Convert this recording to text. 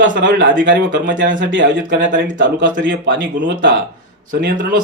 स्तरावरील अधिकारी व कर्मचाऱ्यांसाठी आयोजित करण्यात आलेली तालुकास्तरीय पाणी गुणवत्ता संनियंत्रण व